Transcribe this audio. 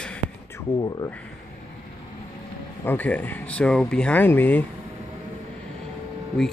Tour. Okay, so behind me we